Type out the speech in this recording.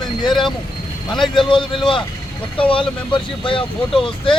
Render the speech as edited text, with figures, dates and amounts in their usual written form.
మేము చేరాము, మనకు తెలియదు విలువ. కొత్త వాళ్ళు మెంబర్షిప్ అయ్యి ఆ ఫోటో వస్తే.